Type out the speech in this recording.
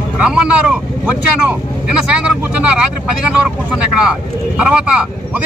రమ్మన్నారు, వచ్చాను. నిన్న సాయంత్రం కూర్చున్నా, రాత్రి 10 గంటల వరకు కూర్చున్నా ఇక్కడ. తర్వాత ఉదయం.